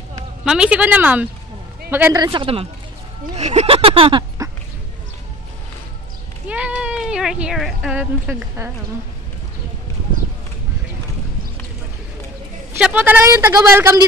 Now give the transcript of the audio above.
Ma'am, easy ko na, ma'am. Mag-entrance ako to, ma'am. Yay! We're here at Matagham. Siya po talaga yung taga-welcome dito.